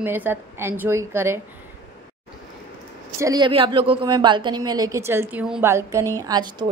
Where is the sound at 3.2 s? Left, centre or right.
Centre.